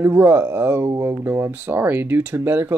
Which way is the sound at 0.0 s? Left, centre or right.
Right.